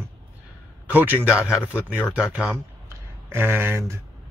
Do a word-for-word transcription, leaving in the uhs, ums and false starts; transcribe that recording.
coaching dot how to flip new york dot com. And